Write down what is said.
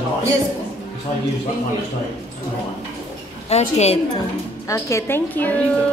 Yes po. Because I use that by mistake. Okay. Okay, thank you.